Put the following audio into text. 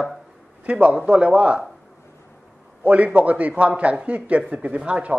ที่บอกต้นเลยว่า O-ring ปกติความแข็งที่ 70-75 ช.